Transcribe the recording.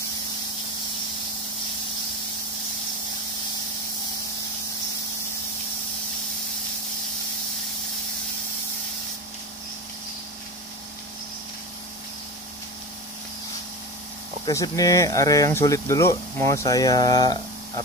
Oke, sip, nih area yang sulit dulu mau saya.